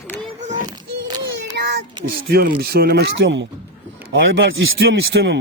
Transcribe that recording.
İstiyorum, bir şey oynamak istiyor mu? Aybars istiyor mu istemiyor mu?